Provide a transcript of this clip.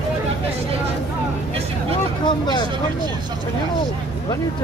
We'll come back. Come on. And you know, when you